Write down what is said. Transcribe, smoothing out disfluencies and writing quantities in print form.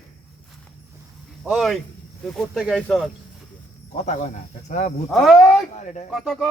ওই তুই কোত্থেকে আইছস? কথা কয় না, দেখছা ভূত। ওই কথা।